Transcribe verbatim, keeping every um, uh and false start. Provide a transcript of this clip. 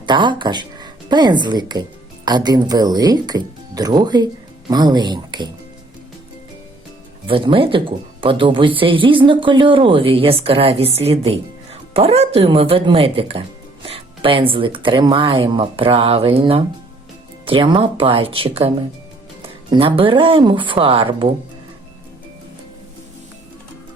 Також пензлики. Один великий, другий маленький. Ведмедику подобаються й різнокольорові яскраві сліди. Порадуємо ведмедика. Пензлик тримаємо правильно, трьома пальчиками. Набираємо фарбу.